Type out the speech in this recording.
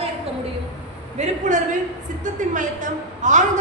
இருக்க முடியும். வெறுப்புணர்வு, சித்தத்தின் மயக்கம், ஆழ்ந்த.